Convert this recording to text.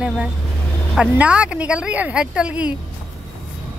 में, और नाक निकल रही है हेटल की।